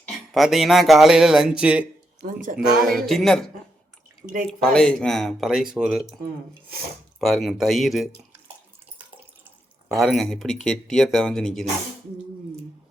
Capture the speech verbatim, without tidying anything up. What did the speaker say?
பார்த்தீங்கன்னா காலையில் லஞ்சு, இந்த டின்னர், பழைய ஆ, பழைய சோறு. பாருங்க, தயிர் பாருங்க, எப்படி கெட்டியாக தேவஞ்சு நிற்கிதுங்க.